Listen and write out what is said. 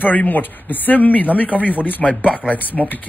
Very much. The same me, na me carry you for this my back like small pikin.